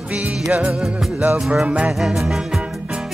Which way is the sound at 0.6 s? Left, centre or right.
Centre.